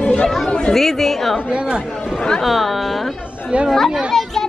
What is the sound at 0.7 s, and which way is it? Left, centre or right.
Speech, centre.